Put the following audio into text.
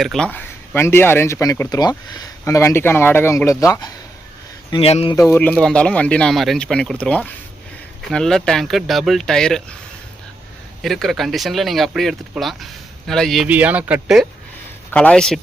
இருக்கலாம். வண்டியும் அரேஞ்ச் பண்ணி கொடுத்துருவோம். அந்த வண்டிக்கான வாடகை உங்களுக்கு தான். நீங்கள் எந்த ஊர்லேருந்து வந்தாலும் வண்டி நாம் அரேஞ்ச் பண்ணி கொடுத்துருவோம். நல்ல டேங்க்கு, டபுள் டயரு இருக்கிற கண்டிஷனில் நீங்கள் அப்படியே எடுத்துகிட்டு போகலாம். நல்லா ஹெவியான கட்டு, கலாய்.